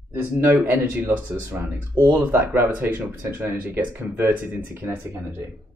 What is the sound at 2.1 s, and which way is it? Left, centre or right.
Speech, right.